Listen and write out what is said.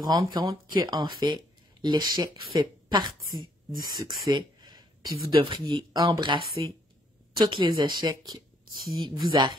Rendre compte que, en fait, l'échec fait partie du succès, puis vous devriez embrasser tous les échecs qui vous arrivent.